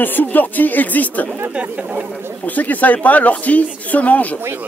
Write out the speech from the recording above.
Soupe d'ortie existe. Pour ceux qui ne savaient pas, l'ortie se mange.